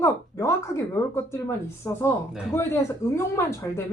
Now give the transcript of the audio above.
뭔가 명확하게 외울 것들만 있어서 그거에 대해서 응용만 잘 되면.